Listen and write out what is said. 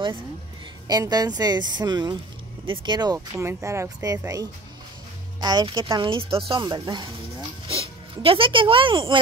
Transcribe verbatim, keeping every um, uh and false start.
Eso. Entonces, les quiero comentar a ustedes ahí. A ver qué tan listos son, ¿verdad? Yo sé que Juan me